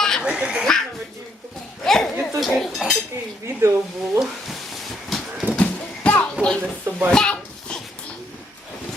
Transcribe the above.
Дивись на Вадімку. В Ютубі таке відео було. Прикольне з собачкою.